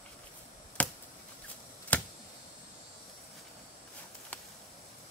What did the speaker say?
(no speech)